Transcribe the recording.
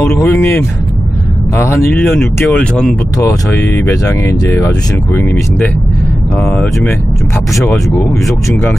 우리 고객님, 한 1년 6개월 전부터 저희 매장에 이제 와주시는 고객님이신데, 요즘에 좀 바쁘셔가지고 유속증강